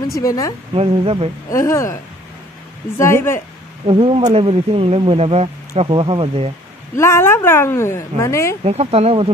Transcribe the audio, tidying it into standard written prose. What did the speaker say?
मिथिबायना? मोजां जाबाय। ओहो जाहैबाय। ओहो होमबालाय बोरैथो नोंलाय मोनाबा रावखौबो हाबा जाया? लालाब्रा आङो माने। नों खाबथाना होबाथ'।